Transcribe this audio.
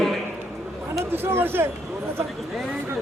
दुसरं वर्ष आहे.